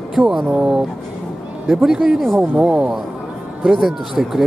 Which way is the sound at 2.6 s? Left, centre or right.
Right.